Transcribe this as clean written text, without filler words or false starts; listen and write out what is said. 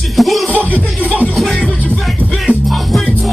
Who the fuck you think you fucking playing with, you faggot bitch? I bring.